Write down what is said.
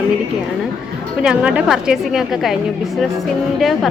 വന്നിരിക്കുകയാണ്. അപ്പോൾ ഞങ്ങളുടെ പർച്ചേസിംഗ് ഒക്കെ കഴിഞ്ഞു. ബിസിനസ്സിന്റെ.